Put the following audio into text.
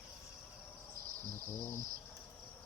ครับผม